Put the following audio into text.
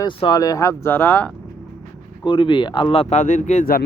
সালেহাত যারা করবে আল্লাহ তাদেরকে।